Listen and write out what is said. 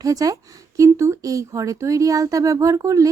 যায়, কিন্তু এই ঘরে তৈরি আলতা ব্যবহার করলে।